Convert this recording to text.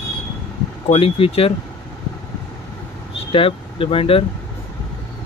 Calling feature, step reminder.